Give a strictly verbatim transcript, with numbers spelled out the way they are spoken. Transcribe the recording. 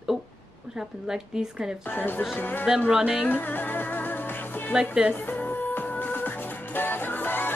Oh, what happened? Like these kind of transitions. Them running like this.